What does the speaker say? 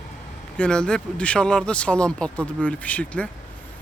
Genelde hep dışarılarda sağlam patladı böyle fişekle.